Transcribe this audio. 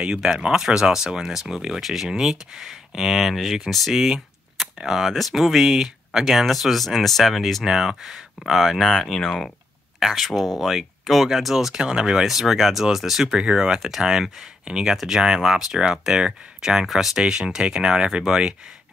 You bet. Mothra's also in this movie, which is unique. And as you can see, this movie, again, this was in the 70s now. Not, you know, actual, like, oh, Godzilla's killing everybody. This is where Godzilla's the superhero at the time. And you got the giant lobster out there, giant crustacean taking out everybody.